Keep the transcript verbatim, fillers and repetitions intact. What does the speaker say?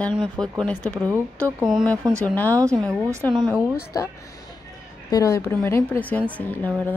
Me fue con este producto, cómo me ha funcionado, si me gusta o no me gusta. Pero de primera impresión sí, la verdad.